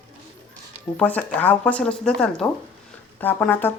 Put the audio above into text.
हा उपासाला सुद्धा चालतो. तर आपण आता.